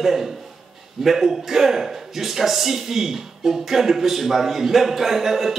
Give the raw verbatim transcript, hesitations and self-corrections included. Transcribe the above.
Belle. Mais aucun, jusqu'à six filles, aucun ne peut se marier. Même quand un, un